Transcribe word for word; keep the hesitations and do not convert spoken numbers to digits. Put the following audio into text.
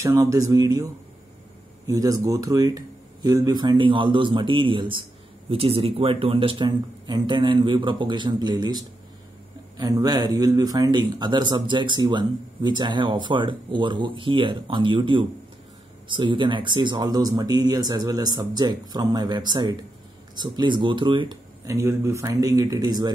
Of this video, you just go through it. You will be finding all those materials which is required to understand antenna and wave propagation playlist, and where you will be finding other subjects even which I have offered over here on YouTube. So you can access all those materials as well as subject from my website. So please go through it and you will be finding it. It is very